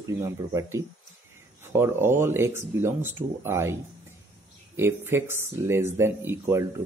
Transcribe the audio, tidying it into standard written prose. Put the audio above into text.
Supremum property, for all x belongs to I, fx less than equal to